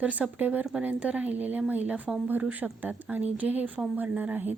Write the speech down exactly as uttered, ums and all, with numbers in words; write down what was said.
तर सप्टेंबरपर्यंत राहिलेल्या महिला फॉर्म भरू शकतात आणि जे हे फॉर्म भरणार आहेत.